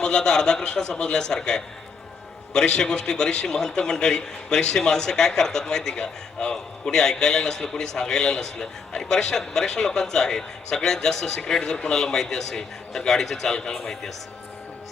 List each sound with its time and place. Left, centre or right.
0.0 s a man's voice: centre